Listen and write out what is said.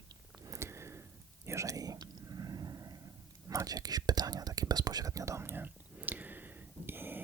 Jeżeli macie jakieś pytania takie bezpośrednio do mnie i